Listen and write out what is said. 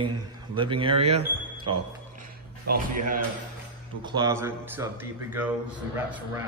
Living area. Oh, also you have the closet. See how deep it goes. It wraps around.